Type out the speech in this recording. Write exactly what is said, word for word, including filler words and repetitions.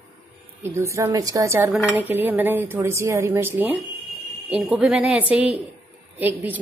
ये दूसरा मिर्च का अचार बनाने के लिए मैंने ये थोड़ी सी हरी मिर्च ली है, इनको भी मैंने ऐसे ही एक बीच।